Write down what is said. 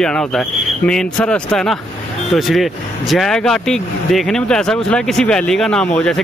जाना होता है, मेन सा रास्ता है ना, तो इसलिए जय घाटी देखने में तो ऐसा कुछ लगा किसी वैली का नाम हो, जैसे।